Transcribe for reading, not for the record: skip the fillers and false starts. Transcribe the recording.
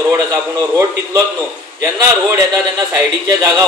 Road आसा, पूण road तितलोच न्हू, जेन्ना रोड येता तेन्ना सायडीचे जागा.